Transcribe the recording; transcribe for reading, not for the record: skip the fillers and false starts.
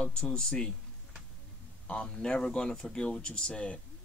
2C, I'm never gonna forget what you said.